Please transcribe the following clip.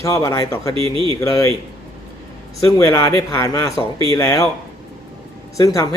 ชอบอะไรต่อคดีนี้อีกเลย ซึ่งเวลาได้ผ่านมา 2 ปีแล้ว ซึ่งทำให้